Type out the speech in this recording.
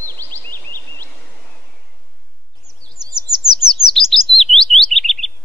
(no speech)